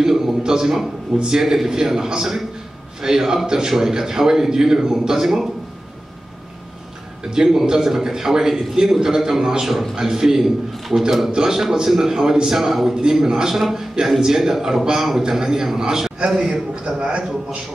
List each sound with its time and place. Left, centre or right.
0.0 s a sound: centre
0.4 s a man's voice: centre
7.2 s a man's voice: centre
17.0 s a man's voice: right